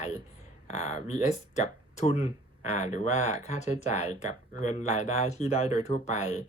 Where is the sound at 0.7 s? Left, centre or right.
Left.